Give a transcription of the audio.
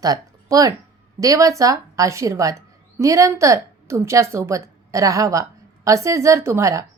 पण देवाचा आशीर्वाद निरंतर तुमच्यासोबत राहावा असे जर तुम्हाला.